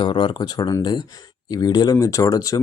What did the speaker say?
చివరి వరకు చూడండి. ఈ వీడియోలో మీరు చూడొచ్చు.